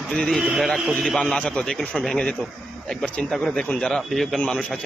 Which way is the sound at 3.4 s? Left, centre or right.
Centre.